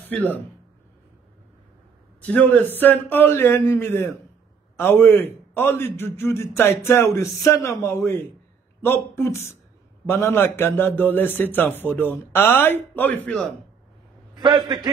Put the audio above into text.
Fil am. Tide wi de sɛn ɔl di ɛnimi dɛn awe. Ɔl di juju, di taytay, wi de sɛn am awe. Lɛ wi put banana kanda dɔŋ, lɛ Setan fɔdɔm. Ay, lɛ wi fil am. First